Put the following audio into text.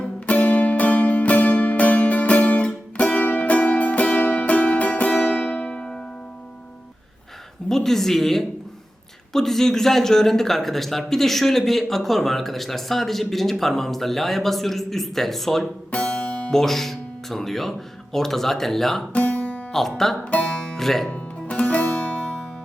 Bu diziyi güzelce öğrendik arkadaşlar. Bir de şöyle bir akor var arkadaşlar. Sadece birinci parmağımızda la'ya basıyoruz. Üst tel sol boş tınlıyor. Orta zaten la, altta re.